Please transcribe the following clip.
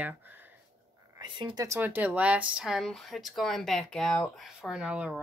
I think that's what it did last time. It's going back out for another